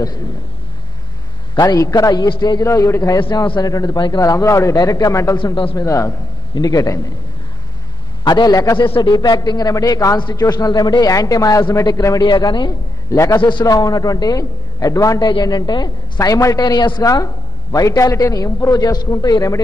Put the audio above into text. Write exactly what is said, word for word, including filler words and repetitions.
చేస్తుంది. కానీ ఇక్కడ ఈ స్టేజ్లో ఈవిడికి హైయోసియామస్ అనేటువంటిది పనికిరాదు. అందులో ఆవిడ డైరెక్ట్గా మెంటల్ సింప్టమ్స్ మీద ఇండికేట్ అయింది. అదే Lachesis deep acting remedy, constitutional remedy, antimiasmatic రెమెడీయే. కానీ లెకసిస్లో ఉన్నటువంటి అడ్వాంటేజ్ ఏంటంటే సైమల్టేనియస్గా వైటాలిటీని ఇంప్రూవ్ చేసుకుంటూ ఈ రెమెడీ.